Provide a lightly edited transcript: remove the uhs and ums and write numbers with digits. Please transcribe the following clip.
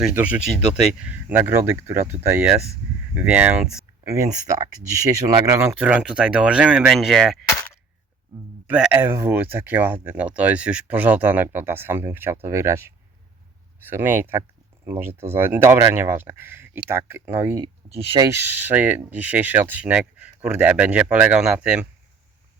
Coś dorzucić do tej nagrody, która tutaj jest, więc tak, dzisiejszą nagrodą, którą tutaj dołożymy, będzie BMW, takie ładne, no to jest już porządna nagroda, sam bym chciał to wygrać. W sumie i tak może to za... Dobra, nieważne. I tak, no i dzisiejszy odcinek, kurde, będzie polegał na tym,